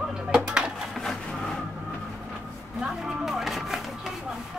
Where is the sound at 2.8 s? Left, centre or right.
Centre.